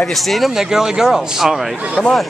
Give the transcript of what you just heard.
Have you seen them? They're girly girls. All right. Come on.